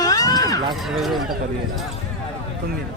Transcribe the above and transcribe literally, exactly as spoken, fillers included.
Last praise ఎంత? పదివేలు. తొమ్మిది.